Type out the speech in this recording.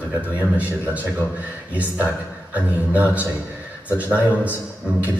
Dowiadujemy się, dlaczego jest tak, a nie inaczej. Zaczynając, kiedy